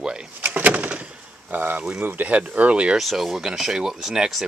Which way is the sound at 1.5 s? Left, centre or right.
Right.